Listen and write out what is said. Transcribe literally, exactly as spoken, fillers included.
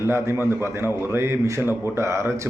எல்லாத்தையுமே வந்து பார்த்தீங்கன்னா ஒரே மிஷினில் போட்டு அரைச்சி.